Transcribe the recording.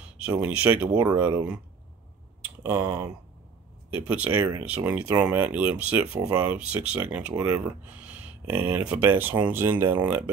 So when you shake the water out of them, it puts air in it. So when you throw them out and you let them sit 4, 5, 6 seconds, whatever, and if a bass hones in down on that